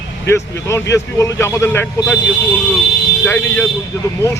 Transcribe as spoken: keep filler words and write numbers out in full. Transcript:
DSP. তখন DSP বললো যে আমাদের ল্যান্ড কোথায়? ডিএসপি বললো যায়নি, যেহেতু যেহেতু মৌ।